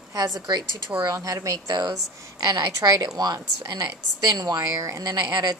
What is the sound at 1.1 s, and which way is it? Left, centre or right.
Speech, right.